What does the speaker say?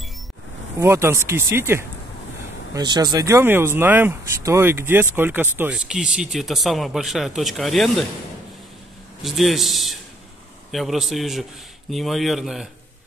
Вот он, Ski City. Мы сейчас зайдем и узнаем, что и где, сколько стоит. Ski City — это самая большая точка аренды. Здесь я просто вижу неимоверное.